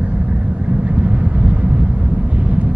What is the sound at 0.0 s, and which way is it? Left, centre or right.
Vehicle, right.